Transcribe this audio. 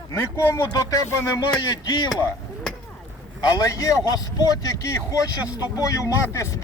Нікому до тебе немає діла. Але є Господь, який хоче з тобою мати.